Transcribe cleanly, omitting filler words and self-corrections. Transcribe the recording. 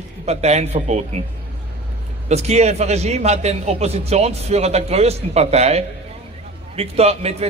Parteien verboten. Das Kiewer Regime hat den Oppositionsführer der größten Partei, Viktor Medvedchuk,